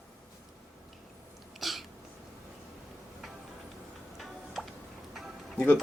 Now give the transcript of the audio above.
이거.